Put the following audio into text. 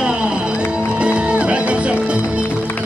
Welcome, sir.